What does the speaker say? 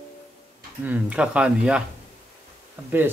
Kha kha nia a bass.